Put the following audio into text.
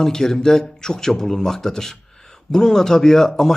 Kerim'de çokça bulunmaktadır. Bununla tabii.